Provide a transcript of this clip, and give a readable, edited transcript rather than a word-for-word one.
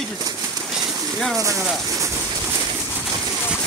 Первая награда.